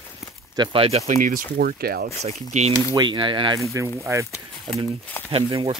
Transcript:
I definitely need this workout because I keep gaining weight and I haven't been working.